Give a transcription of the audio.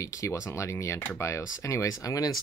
Key wasn't letting me enter BIOS. Anyways, I'm going to